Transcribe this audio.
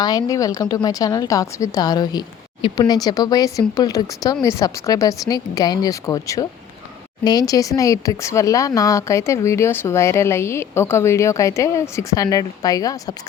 Hi అండి, welcome to my channel Talks with Aarohi. ఇప్పుడు నేను చెప్పబోయే సింపుల్ ట్రిక్స్తో మీరు సబ్స్క్రైబర్స్ని గైన్ చేసుకోవచ్చు. నేను చేసిన ఈ ట్రిక్స్ వల్ల నాకైతే వీడియోస్ వైరల్ అయ్యి ఒక వీడియోకైతే 600 పైగా.